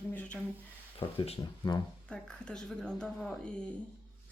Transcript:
Rzeczami. Faktycznie, no. Tak też wyglądowo i.